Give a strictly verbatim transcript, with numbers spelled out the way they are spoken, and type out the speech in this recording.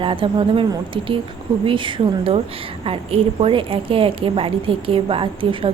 রাধা মাধবের মূর্তিটি খুবই সুন্দর। আর এরপরে একে একে বাড়ি থেকে বা আত্মীয় স্বজন।